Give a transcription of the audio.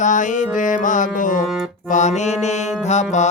তাই যে মাগো পানিনি ধাপা।